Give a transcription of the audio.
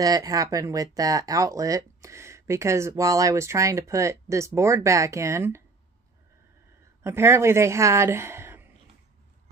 That happened with that outlet, because while I was trying to put this board back in, apparently they had